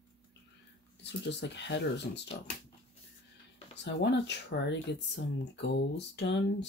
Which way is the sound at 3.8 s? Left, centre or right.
Left.